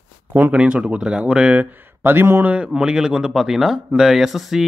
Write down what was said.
கோன்கனின்னு சொல்லிட்டு கொடுத்துருக்காங்க. ஒரு 13 மொழிகளுக்கு வந்து பார்த்தீங்கன்னா இந்த எஸ்எஸ்சி